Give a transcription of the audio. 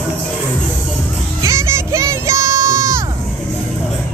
Get it, Kenya!